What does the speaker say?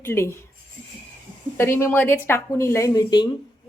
उठली तरी मी मध्येच टाकून इलय मीटिंग.